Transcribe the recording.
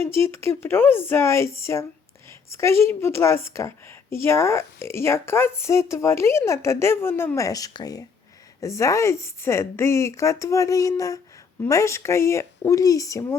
Дітки, про зайця. Скажіть, будь ласка, яка це тварина та де вона мешкає? Заєць – це дика тварина, мешкає у лісі.